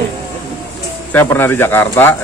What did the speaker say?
Saya pernah di Jakarta.